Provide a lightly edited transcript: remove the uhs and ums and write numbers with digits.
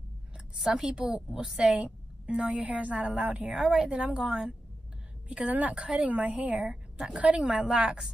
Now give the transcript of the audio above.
Some people will say, no, your hair is not allowed here. All right, then I'm gone. Because I'm not cutting my hair, I'm not cutting my locks.